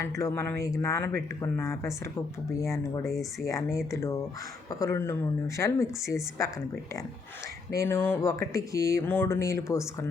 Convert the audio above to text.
దాంట్లో మనం ఈ నానబెట్టుకున్న పెసరపప్పు బియ్యాన్ని కూడా వేసి ఆ నేతిలో ఒక 2-3 నిమిషాలు మిక్స్ చేసి పక్కన పెట్టాను. నేను 1కి 3 నీళ్ళు పోసుకున్నాను.